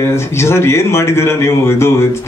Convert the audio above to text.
Sir, ಏನ್ ಮಾಡಿದೀರಾ ನೀವು ಇದು?